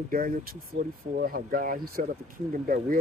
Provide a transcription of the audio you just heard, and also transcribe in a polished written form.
Daniel 2:44, how God, he set up a kingdom that will